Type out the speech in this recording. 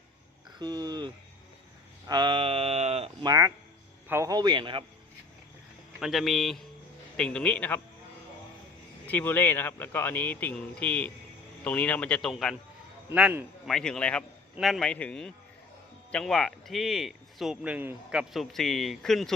คือ mark เพลาข้อเหวี่ยงนะครับ มันจะมีติ่งตรงนี้นะครับ ที่พูเล่นะครับ แล้วก็อันนี้ติ่งที่ตรงนี้นะมันจะตรงกัน นั่นหมายถึงอะไรครับ นั่นหมายถึงจังหวะที่สูบ1กับสูบ4ขึ้น